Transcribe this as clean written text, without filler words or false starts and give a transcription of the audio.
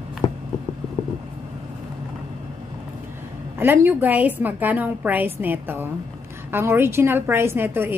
Alam nyo guys, magkano ang price nito? Ang original price nito.